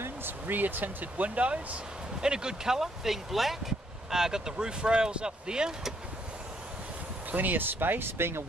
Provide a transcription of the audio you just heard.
Rear tinted windows in a good colour, being black. Got the roof rails up there. Plenty of space, being a